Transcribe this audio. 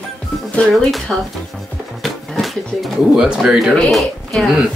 It's a really tough packaging. Ooh, that's very durable. Right? Yeah.